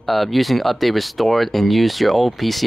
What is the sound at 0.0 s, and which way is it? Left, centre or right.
Speech, centre.